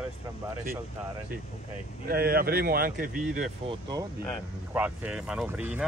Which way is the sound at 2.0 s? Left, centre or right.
Right.